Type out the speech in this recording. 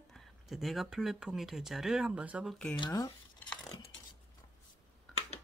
이제 내가 플랫폼이 되자를 한번 써볼게요.